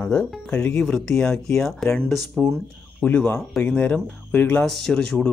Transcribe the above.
കഴുകി വൃത്തിയാക്കിയ 2 സ്പൂൺ ഉലുവ വൈകുന്നേരം ഒരു ഗ്ലാസ് ചെറു ചൂട്.